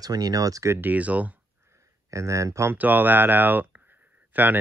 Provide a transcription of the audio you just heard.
That's when you know it's good diesel. And then pumped all that out. Found